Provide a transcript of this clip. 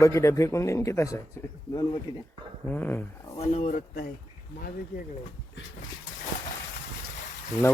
बकेट्या फेकून देईन की तशा. दोन बकेट. हम्म. नऊ रक्त आहे. माझं. नऊ.